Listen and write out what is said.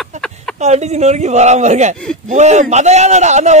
அடிச்சு நொறுக்கி போறான் பாருங்க. மத யானைடா அந்த.